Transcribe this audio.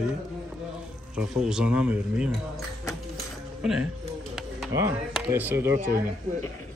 Rafa uzanamıyorum, iyi mi? Bu ne? Ha, PS4 oyunu.